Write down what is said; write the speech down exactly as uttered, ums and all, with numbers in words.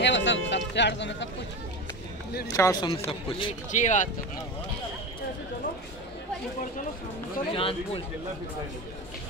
है वो सब सब चार सौ में सब कुछ। चार सौ में सब कुछ। जी बात तो चांदपोल।